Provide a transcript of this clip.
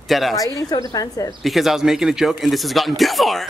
Dead ass. Why are you getting so defensive? Because I was making a joke and this has gotten too far.